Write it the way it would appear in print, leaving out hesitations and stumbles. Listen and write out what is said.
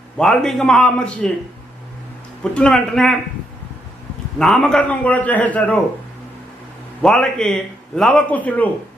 వాల్మీకి మహర్షి పుట్టిన వెంటనే నామకరణం కూడా చేసేశాడు. వాళ్ళకి లవకుశులు.